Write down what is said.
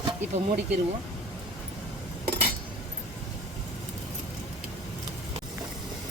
இப்போ மூடிக்கிருவோம்.